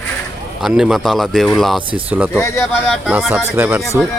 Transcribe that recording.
అన్ని మతాల దేవుళ్ళ ఆశీస్సులతో నా సబ్స్క్రైబర్స్.